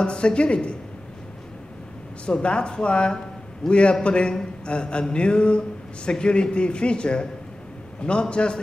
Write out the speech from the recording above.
Security. So that's why we are putting a new security feature, not just